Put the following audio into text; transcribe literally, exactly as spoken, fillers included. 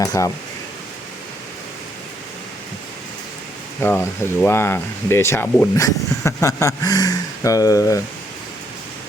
นะครับ ก็ถือว่าเดชะบุญ เออ